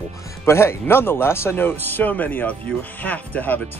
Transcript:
But hey, nonetheless, I know so many of you have to have a